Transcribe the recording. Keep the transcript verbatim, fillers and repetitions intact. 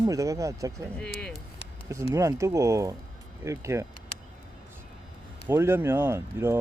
들어가 작잖아. 그지. 그래서 눈 안 뜨고 이렇게 보려면 이렇게.